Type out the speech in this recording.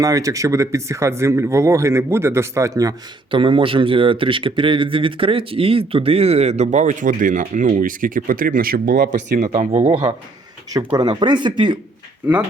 Навіть якщо буде підсихати земля, вологи не буде достатньо, то ми можемо трішки відкрити і туди додати води. Ну, і скільки потрібно, щоб була постійно там волога, щоб корена. В принципі, на